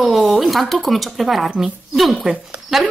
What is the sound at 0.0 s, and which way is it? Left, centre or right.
Speech, centre.